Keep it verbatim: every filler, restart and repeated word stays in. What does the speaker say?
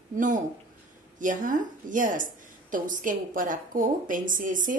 No, यहाँ yes. तो उसके ऊपर आपको पेंसिल से।